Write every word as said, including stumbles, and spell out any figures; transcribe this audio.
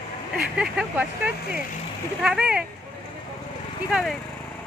কষ্ট হচ্ছে। কিছু খাবে? কি খাবে?